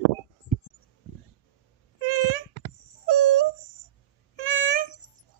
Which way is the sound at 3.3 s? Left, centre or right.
Left.